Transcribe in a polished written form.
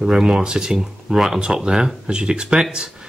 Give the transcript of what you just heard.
The Rimowa sitting right on top there, as you'd expect.